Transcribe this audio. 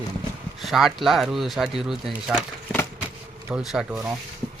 ஷார்ட்டில் 60 short, 25 short, 12 short வரும்.